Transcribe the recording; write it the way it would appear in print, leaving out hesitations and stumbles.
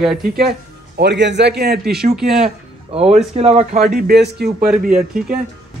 ठीक है। ऑर्गेन्जा के हैं, टिश्यू के हैं, और इसके अलावा खाड़ी बेस के ऊपर भी है, ठीक है।